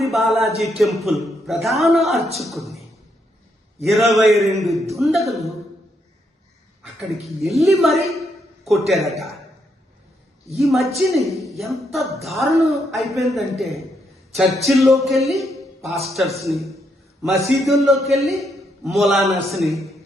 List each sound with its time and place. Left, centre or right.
0.0 s a woman's voice: centre
3.8 s a woman's voice: centre
7.0 s a woman's voice: centre
10.5 s a woman's voice: centre